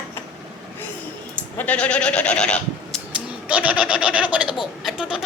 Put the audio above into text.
করে দেবো।